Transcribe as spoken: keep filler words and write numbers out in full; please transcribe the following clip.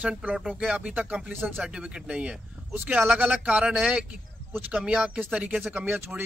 प्लॉटों के अभी तक कंप्लीशन सर्टिफिकेट नहीं है। उसके अलग अलग कारण है कि कुछ कमियां, किस तरीके से कमियां छोड़ी।